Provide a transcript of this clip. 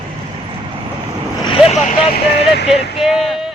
એ પતંગ એટલે ફિરકી.